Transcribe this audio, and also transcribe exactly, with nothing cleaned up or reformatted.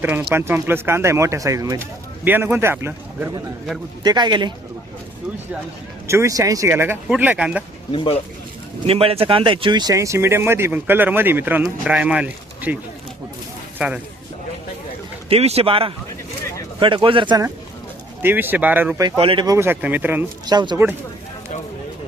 मित्रांनो, पंचावन्न प्लस कांदा आहे मोठ्या साईजमध्ये. बियाणं कोणतं आहे आपलं? घरगुती, घरगुती. ते काय गेले? चोवीसशे ऐंशी गेला का? कुठला आहे कांदा? निंबळ. निंबाळ्याचा कांदा आहे, चोवीसशे ऐंशी. मीडियम मध्ये पण कलर मध्ये मित्रांनो, ड्राय माल आहे. ठीक, चालेल. तेवीसशे बारा. कडक ओझरचा ना? तेवीसशे बारा रुपये. क्वालिटी बघू शकता मित्रांनो. शाहूचं कुठे?